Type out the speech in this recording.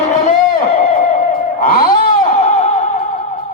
ఆ!